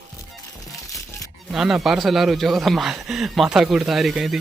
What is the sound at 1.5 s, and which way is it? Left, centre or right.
Speech, centre.